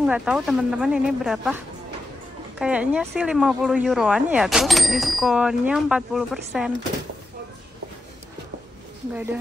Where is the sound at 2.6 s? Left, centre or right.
Centre.